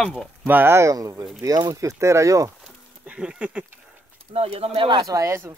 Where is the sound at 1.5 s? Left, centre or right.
Right.